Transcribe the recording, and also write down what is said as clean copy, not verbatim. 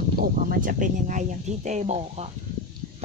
ตกอะมันจะเป็นยังไงอย่างที่เต้บอกอะ